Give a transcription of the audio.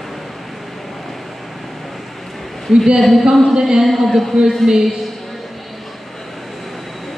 With that, we come to the end of the first match.